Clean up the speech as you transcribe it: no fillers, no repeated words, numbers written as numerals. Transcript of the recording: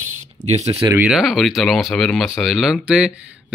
Y este servirá, ahorita lo vamos a ver más adelante.